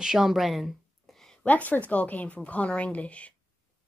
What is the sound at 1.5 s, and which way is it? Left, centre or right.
Speech, left.